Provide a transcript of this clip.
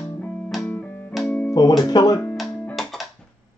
If I want to kill it,